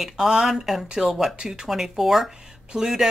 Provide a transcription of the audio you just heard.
On until, what, 2:24. Pluto.